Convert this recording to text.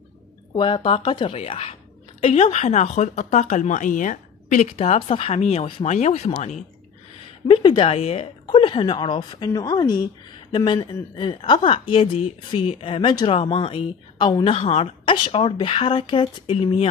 وطاقة الرياح. اليوم حناخذ الطاقة المائية بالكتاب صفحة 188. بالبداية كلنا نعرف أنه أني لما أضع يدي في مجرى مائي أو نهر أشعر بحركة المياه.